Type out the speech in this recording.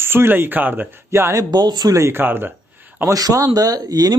Suyla yıkardı. Yani bol suyla yıkardı. Ama şu anda yeni